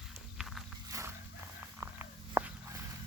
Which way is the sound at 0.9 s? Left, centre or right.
Right.